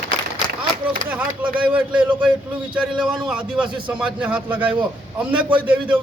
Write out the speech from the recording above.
આ ક્રોસને હાથ લગાવ્યો એટલે એ લોકો એટલું વિચારી લેવાનું, આદિવાસી સમાજને હાથ લગાવ્યો. અમને કોઈ દેવી દેવતા.